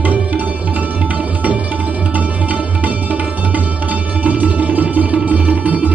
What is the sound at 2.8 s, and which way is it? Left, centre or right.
Music, right.